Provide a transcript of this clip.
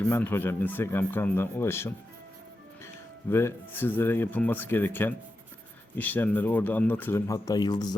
Ercüment Hocam Instagram kanalından ulaşın ve sizlere yapılması gereken işlemleri orada anlatırım. Hatta yıldız